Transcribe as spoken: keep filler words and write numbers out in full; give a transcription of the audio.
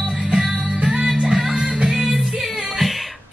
How much I miss you.